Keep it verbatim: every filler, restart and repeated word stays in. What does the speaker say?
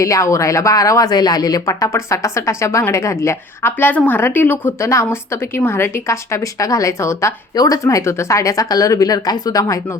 आवरायला बारा वाजायला आलेले, पटापट सटासट अशा बांगड्या घातल्या. आपल्या आज मराठी लुक होतं ना, मस्तपैकी मराठी काष्टा बिष्टा घालायचा होता, एवढंच माहीत होतं. साड्याचा कलर बिलर काही सुद्धा माहीत नव्हतं.